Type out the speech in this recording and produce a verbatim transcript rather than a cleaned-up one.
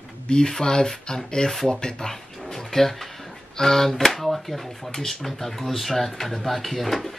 B five and A four paper. Okay, and the power cable for this printer goes right at the back here.